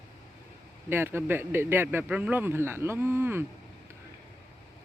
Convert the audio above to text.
แดดก็แบบแดดแบบร่มๆหั่นล่ะลม